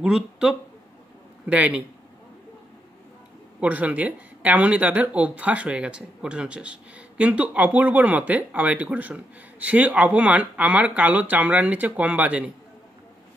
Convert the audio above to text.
গুরুত্ব দেয়নি, কোটেশন দিয়ে, এমনই তাদের অভ্যাস হয়ে গেছে, কোটেশন শেষ। কিন্তু অপূর্বর মতে, আবার একটি কোটেশন, সেই অপমান আমার কালো চামড়ার নিচে কম বাজেনি।